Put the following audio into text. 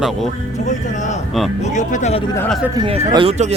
라고. 저거 있잖아. 어. 여기 옆에다가도 그냥 하나 세팅해. 아, 요쪽에.